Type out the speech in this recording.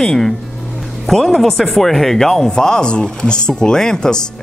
Quando você for regar um vaso de suculentas,